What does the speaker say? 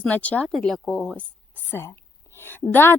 Означати для когось все. Дати.